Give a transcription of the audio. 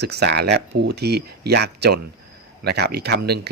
ศึกษาและผู้ที่ยากจน นะครับ อีกคำหนึ่ง